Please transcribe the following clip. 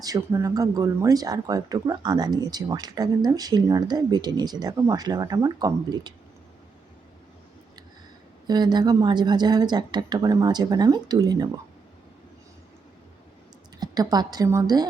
শুকনো লঙ্কা, গোলমরিচ আর কয়েক টুকরো আদা নিয়েছি। মশলাটা কিন্তু আমি শিলনোড়াতে বেটে নিয়েছি। দেখো মশলা বাটা আমার কমপ্লিট। এবার দেখো মাছ ভাজা হয়ে গেছে, একটা একটা করে মাছ এবার আমি তুলে নেব। একটা পাত্রের মধ্যে।